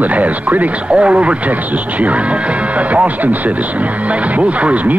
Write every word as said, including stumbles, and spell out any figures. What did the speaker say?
That has critics all over Texas cheering. Austin Citizen, both for his music.